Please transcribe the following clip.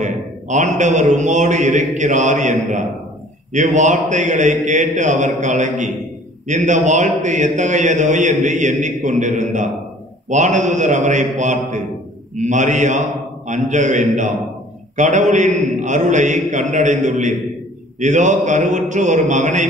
ஆண்டவர் உமோடு இருக்கிறார் என்றார். இவ்வார்த்தைகளை கேட்டு அவர் கலங்கி, இந்த வாழ்த்து எத்தகையதோ என்று எண்ணிக்கொண்டிருந்தார். வானதூதர் அவரை பார்த்து, மரியா, அஞ்ச வேண்டாம், கடவுளின் அருளை கண்டடைந்துள்ளீர். இதோ கருவுற்று ஒரு மகனை